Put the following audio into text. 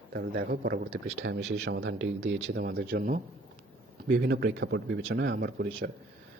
তাহলে দেখো, পরবর্তী পৃষ্ঠায় আমি সেই সমাধানটি দিয়েছি তোমাদের জন্য। বিভিন্ন প্রেক্ষাপট বিবেচনায় আমার পরিচয়।